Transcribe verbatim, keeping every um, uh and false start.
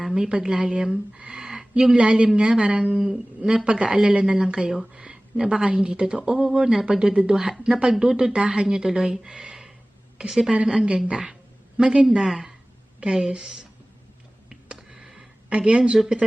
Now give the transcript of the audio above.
May paglalim. Yung lalim nga, parang napag-aalala na lang kayo na baka hindi totoo, na pagdududahan, na pagdududahan nyo tuloy. Kasi parang ang ganda. Maganda, guys. Again, Jupiter.